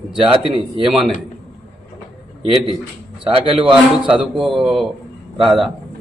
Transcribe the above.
జాతిని ఏమన్నది ఏంటి? చాకలి వాళ్ళు చదువుకో రాదా?